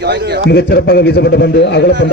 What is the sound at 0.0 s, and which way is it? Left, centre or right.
Speech, right.